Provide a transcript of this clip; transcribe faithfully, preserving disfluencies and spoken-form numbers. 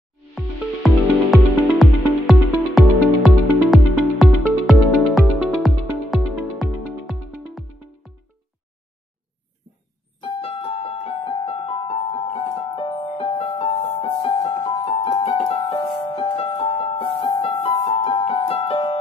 (no speech)